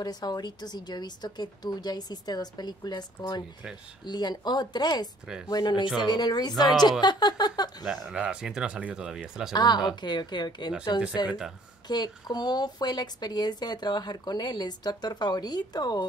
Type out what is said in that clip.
Favoritos y yo he visto que tú ya hiciste dos películas con Sí, tres. Liam. Oh, tres. Tres. Bueno, no hice bien el research. No, la siguiente no ha salido todavía, esta es la segunda. Ah, ok. La siguiente es Entonces, secreta. ¿Cómo fue la experiencia de trabajar con él? ¿Es tu actor favorito?